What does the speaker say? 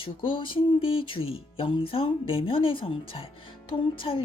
추구, 신비주의, 영성, 내면의 성찰, 통찰.